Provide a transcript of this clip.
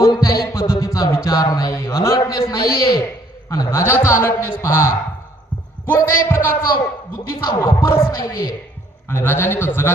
कोणत्याही पद्धतीचा विचार नाही, अलर्टनेस नाहीये. आणि राजाचा अलर्टनेस पहा, कोणत्याही प्रकारचा बुद्धीचा वापरच नाहीये. आणि राजाने तर जगात.